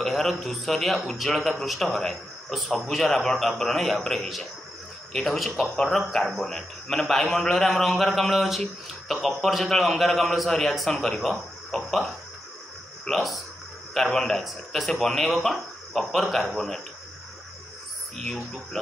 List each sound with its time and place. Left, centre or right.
0.0 s a man's voice: centre
13.1 s a man's voice: centre
18.2 s speech: centre